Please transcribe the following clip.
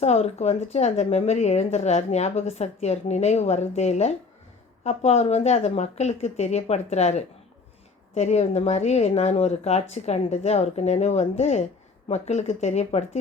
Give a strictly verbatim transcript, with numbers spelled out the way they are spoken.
So அவருக்கு வந்துட்டு அந்த மெமரி இழந்துடுறாரு, ஞாபக சக்தி அவருக்கு நினைவு வர்றதே இல்லை. அப்போ அவர் வந்து அதை மக்களுக்கு தெரியப்படுத்துகிறாரு. தெரிய இந்த மாதிரி நான் ஒரு காட்சி கண்டது அவருக்கு நினைவு வந்து மக்களுக்கு தெரியப்படுத்தி.